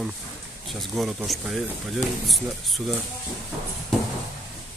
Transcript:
Сейчас город Ош подъедет сюда.